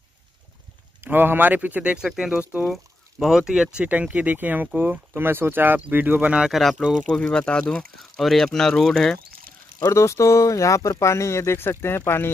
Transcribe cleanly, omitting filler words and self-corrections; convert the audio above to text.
और हमारे पीछे देख सकते हैं दोस्तों, बहुत ही अच्छी टंकी दिखी हमको, तो मैं सोचा आप वीडियो बनाकर आप लोगों को भी बता दूं। और ये अपना रोड है। और दोस्तों यहाँ पर पानी, ये देख सकते हैं पानी।